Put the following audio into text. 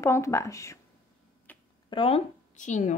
Ponto baixo. Prontinho.